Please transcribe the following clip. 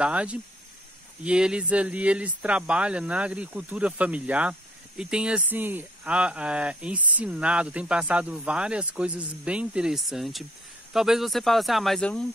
E eles ali, eles trabalham na agricultura familiar e tem assim ensinado, tem passado várias coisas bem interessantes. Talvez você fale assim, ah, mas eu não